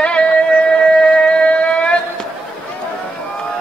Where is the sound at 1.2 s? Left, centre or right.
Left.